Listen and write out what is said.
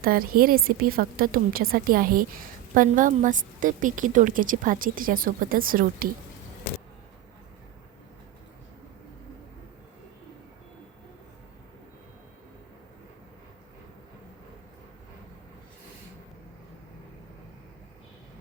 तर ही रेसिपी फक्त तुमच्यासाठी आहे. बनवा मस्तपैकी दोडक्याची भाजी, त्याच्यासोबतच रोटी.